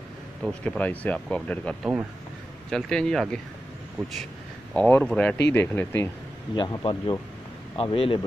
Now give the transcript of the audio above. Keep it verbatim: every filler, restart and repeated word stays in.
तो उसके प्राइस से आपको अपडेट करता हूँ मैं। चलते हैं जी आगे, कुछ और वैरायटी देख लेते हैं यहाँ पर जो अवेलेबल।